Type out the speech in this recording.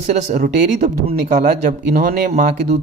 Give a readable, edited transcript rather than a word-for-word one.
रुटेरी तब ढूंढ निकाला जब इन्होंने माँ के दूध।